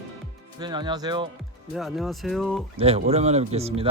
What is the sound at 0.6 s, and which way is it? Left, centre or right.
Speech, centre.